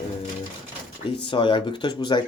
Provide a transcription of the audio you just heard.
I co, jakby ktoś był zainteresowany.